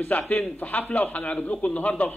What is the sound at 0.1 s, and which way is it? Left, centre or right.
A man's voice, left.